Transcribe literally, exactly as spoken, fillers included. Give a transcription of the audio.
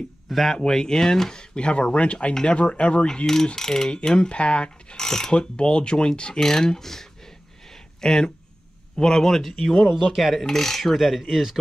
That way in. We have our wrench. I never ever use a impact to put ball joints in. And what I want to do, you want to look at it and make sure that it is